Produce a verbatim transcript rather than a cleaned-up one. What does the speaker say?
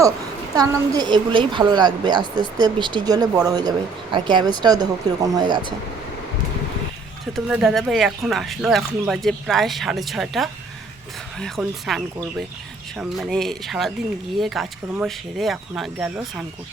জানলাম যে এগুলোই ভালো লাগবে, আস্তে আস্তে বৃষ্টির জলে বড় হয়ে যাবে। আর ক্যাবেজটাও দেখো কীরকম হয়ে গেছে। তো তোমাদের দাদাভাই এখন আসলো, এখন বাজে প্রায় সাড়ে ছয়টা। এখন স্নান করবে, মানে সারাদিন গিয়ে কাজকর্ম সেরে এখন গেল স্নান করতে।